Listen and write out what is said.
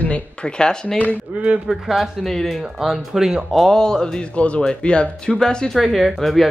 Procrastinating? We've been procrastinating on putting all of these clothes away. We have two baskets right here, and then we have